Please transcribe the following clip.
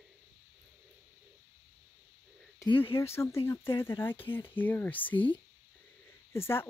Do you hear something up there that I can't hear or see? Is that